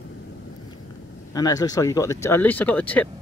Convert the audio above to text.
And that looks like you've got the, at least I got the tip.